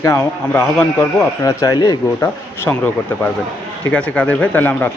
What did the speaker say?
আমরা আহ্বান করব, আপনারা চাইলে এই গরুটা সংগ্রহ করতে পারবেন। ঠিক আছে কাদের ভাই, তাহলে আমরা।